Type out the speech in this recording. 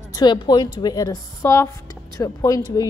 To a point where it is soft, to a point where